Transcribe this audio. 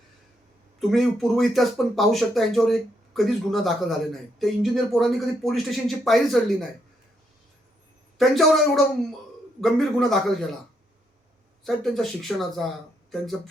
तुम्ही पूर्व इतिहास पण पाहू शकता, यांच्यावर एक कधीच गुन्हा दाखल झाले नाही. ते इंजिनियर पोरांनी कधी पोलीस स्टेशनची पायरी चढली नाही, त्यांच्यावर एवढा गंभीर गुन्हा दाखल केला. साहेब, त्यांच्या शिक्षणाचा, त्यांचं.